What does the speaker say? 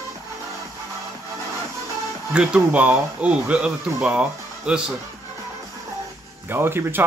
Good through ball. Ooh, good other through ball. Ussa. Goalkeeper try.